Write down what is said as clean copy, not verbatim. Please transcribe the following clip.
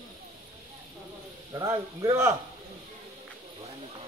എടാ ഇങ്ങട് വാ.